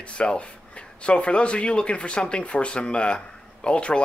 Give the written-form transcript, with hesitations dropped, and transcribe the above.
Itself. So for those of you looking for something for some ultra